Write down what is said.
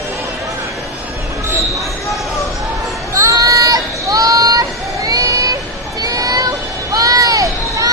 5, 4, 3, 2, 1.